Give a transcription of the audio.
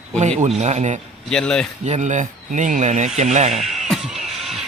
ไม่อุ่นนะอันนี้ เย็นเลย เย็นเลย นิ่งเลยเนี่ยเกมแรกอะ